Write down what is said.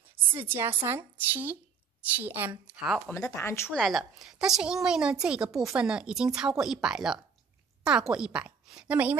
4加3，7，7m。好，我们的答案出来了。但是因为呢，这个部分呢已经超过100了，大过100。那么因为